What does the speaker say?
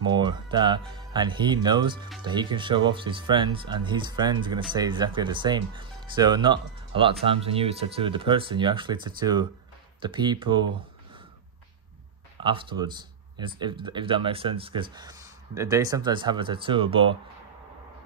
More that, and he knows that he can show off to his friends, and his friends are going to say exactly the same. So not a lot of times when you tattoo the person, you actually tattoo the people afterwards, if that makes sense, because they sometimes have a tattoo, but